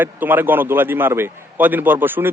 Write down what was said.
তোমার গণদোলা দিয়ে মারবে। কয়দিন পর পর শুনি।